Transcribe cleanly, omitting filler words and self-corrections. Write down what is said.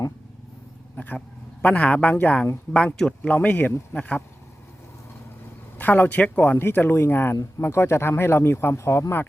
นะครับ ปัญหาบางอย่างบางจุดเราไม่เห็นนะครับ ถ้าเราเช็คก่อนที่จะลุยงาน มันก็จะทำให้เรามีความพร้อมมาก